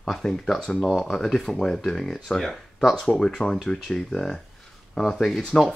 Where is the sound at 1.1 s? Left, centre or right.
Centre.